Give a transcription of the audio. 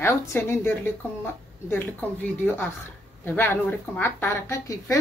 عاوتاني ندير لكم فيديو آخر. دابا غنوريكم على الطريقة كيفاش.